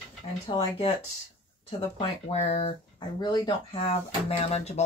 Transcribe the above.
until I get to the point where I really don't have a manageable